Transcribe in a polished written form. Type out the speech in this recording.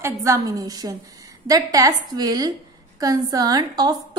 Examination. The test will concern of